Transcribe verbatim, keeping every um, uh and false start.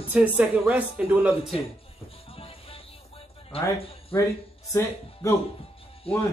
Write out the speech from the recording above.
ten second rest and do another ten. All right, ready, set, go. One.